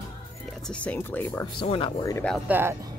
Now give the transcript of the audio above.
Yeah, it's the same flavor, so we're not worried about that.